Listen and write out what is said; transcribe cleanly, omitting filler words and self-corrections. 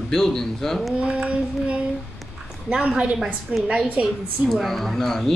Buildings, huh? Mm-hmm. Now I'm hiding my screen. Now you can't even see where I'm at. No, you